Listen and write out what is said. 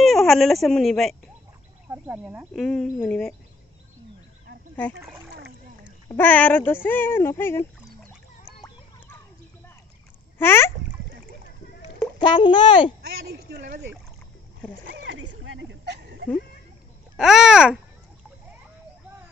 हालोलासो मोनहैबाय। मोनहैबाय। बाय आरो दसे उनाव फैगोन। हा गांनै। अ।